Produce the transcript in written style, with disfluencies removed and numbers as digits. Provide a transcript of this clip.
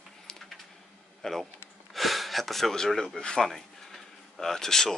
Hello. HEPA filters are a little bit funny to sort.